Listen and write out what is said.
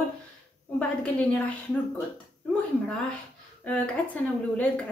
ومن بعد قال لي اني رايح نرقد. المهم راح، قعدت أنا والولاد.